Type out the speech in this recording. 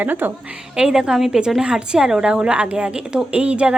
জানো তো। এই দেখো আমি পেছনে হাঁটছি আর ওরা হলো আগে আগে। তো এই জায়গা।